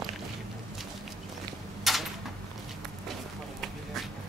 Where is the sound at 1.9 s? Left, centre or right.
Centre.